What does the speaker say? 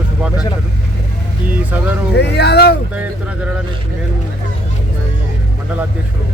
శుభాకాంక్షలు. ఈ సదరు పెద్ద ఎత్తున జరగడానికి మెయిన్ ఈ మండల అధ్యక్షుడు.